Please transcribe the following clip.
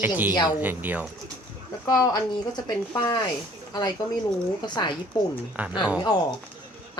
อย่างเดียว อย่างเดียว แล้วก็อันนี้ก็จะเป็นป้ายอะไรก็ไม่รู้ภาษาญี่ปุ่น อ่านไม่ออก อ่านไม่ออก